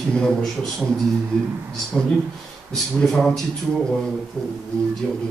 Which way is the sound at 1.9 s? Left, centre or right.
Centre.